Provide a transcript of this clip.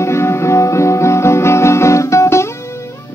(no speech)